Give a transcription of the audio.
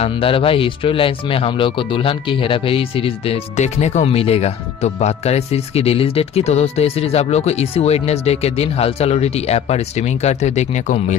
अंदर भाई history lines में हम लोगों को दुल्हन की हेराफेरी सीरीज देखने को मिलेगा। तो बात करें सीरीज की रिलीज डेट की, तो दोस्तों ये सीरीज आप लोगों को इसी वेडनेसडे के दिन हलचल OTT app पर स्ट्रीमिंग करते हुए देखने को मिल।